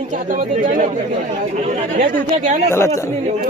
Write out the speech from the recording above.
हातामध्ये द्या ना. या ड्युट्या घ्या ना. चला, चला.